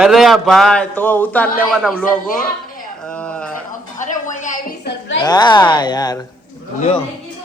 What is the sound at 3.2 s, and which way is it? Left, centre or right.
Speech, centre.